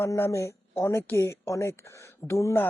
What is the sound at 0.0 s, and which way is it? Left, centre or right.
Speech, left.